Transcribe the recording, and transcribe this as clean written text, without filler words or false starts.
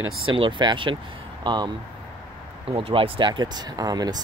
In a similar fashion. And we'll dry stack it in a